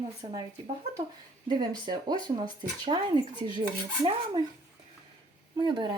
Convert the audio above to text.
Це навіть і багато. Дивимося, ось у нас цей чайник, ці жирні плями. Ми беремо.